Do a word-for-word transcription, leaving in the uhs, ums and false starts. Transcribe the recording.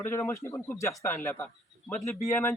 छोट्या छोट्या मशनी पण खूप जास्त आणल्या आता. मधले बियाणांचे.